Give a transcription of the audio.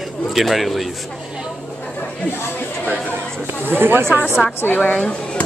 I'm getting ready to leave. What kind of socks are you wearing?